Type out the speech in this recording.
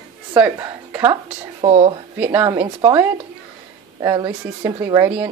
Soap cut for Vietnam inspired. Lucy's Simply Radiant.